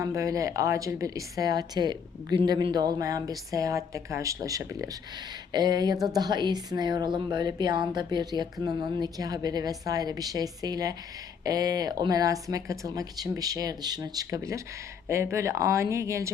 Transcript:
Böyle acil bir iş seyahati, gündeminde olmayan bir seyahatle karşılaşabilir. Ya da daha iyisine yoralım, böyle bir anda bir yakınının nikah haberi vesaire bir şeysiyle o merasime katılmak için bir şehir dışına çıkabilir. Böyle ani gelecek.